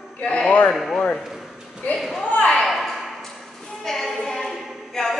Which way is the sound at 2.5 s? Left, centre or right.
Centre.